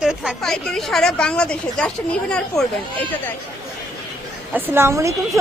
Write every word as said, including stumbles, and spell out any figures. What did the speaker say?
থাকবে পাইকারি সারা বাংলাদেশে, জাস্ট নিবেন আর পরবেন। এটা দেখেন। আসসালামু আলাইকুম।